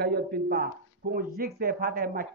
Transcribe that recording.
یودپی اِنپا۔ کھونگ جِکسے فتح مکہ۔